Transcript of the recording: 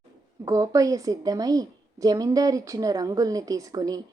గోపయ్య సిద్ధమై జమీందారిచ్చిన రంగుల్ని తీసుకుని.